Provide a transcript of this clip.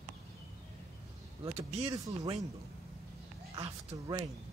Like a beautiful rainbow after rain.